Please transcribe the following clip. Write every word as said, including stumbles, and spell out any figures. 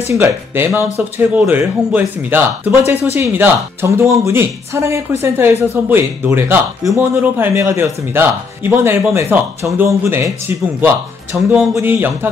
싱글 내 마음속 최고를 홍보했습니다. 두 번째 소식입니다. 정동원 군이 사랑의 콜센터에서 선보인 노래가 음원으로 발매가 되었습니다. 이번 앨범에서 정동원 군의 지붕과 정동원 군이 영탁